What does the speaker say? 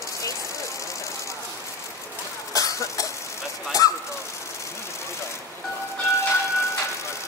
말씀 많이.